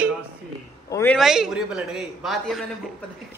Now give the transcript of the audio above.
उमीर भाई पूरी पलट गई बात। ये मैंने पता।